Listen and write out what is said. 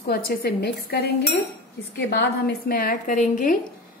इसको अच्छे से मिक्स करेंगे। इसके बाद हम इसमें ऐड करेंगे।